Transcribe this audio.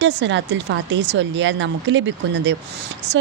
സ്വലാത്തുൽ ഫാത്തിഹ ചൊല്ലിയാൽ നമുക്ക് ലഭിക്കുന്നത്.